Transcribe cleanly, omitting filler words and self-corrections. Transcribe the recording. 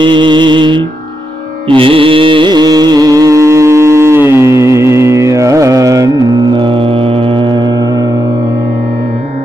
ஏ.